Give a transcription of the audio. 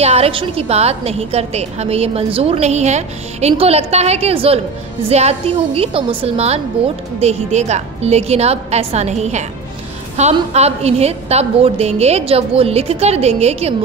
आरक्षण की बात नहीं करते, हमें ये मंजूर नहीं है। इनको लगता है कि जुल्म ज़्यादती होगी तो मुसलमान वोट दे ही देगा, लेकिन अब ऐसा नहीं है। हम अब इन्हें तब वोट देंगे जब वो लिख कर देंगे कि।